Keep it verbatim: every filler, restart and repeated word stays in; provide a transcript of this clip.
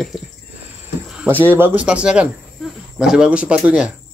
Masih bagus tasnya kan? Masih bagus sepatunya.